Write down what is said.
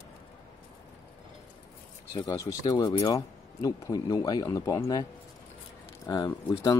So guys, we're still where we are, 0.08 on the bottom there. We've done